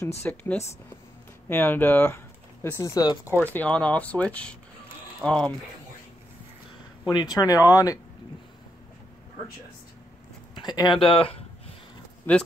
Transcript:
Sickness. And this is, of course, the on-off switch. When you turn it on, it purchased. And this